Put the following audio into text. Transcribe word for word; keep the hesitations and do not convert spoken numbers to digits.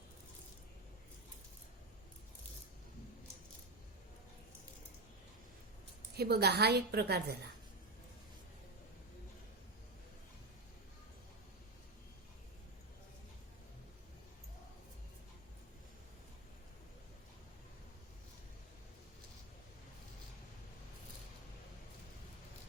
हे बघा, हा एक प्रकार झाला.